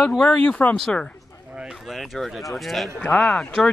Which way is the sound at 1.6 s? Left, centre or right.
Centre.